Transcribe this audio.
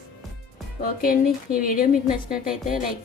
Okay అండి, ఈ video మీకు నచ్చినట్టయితే లైక్.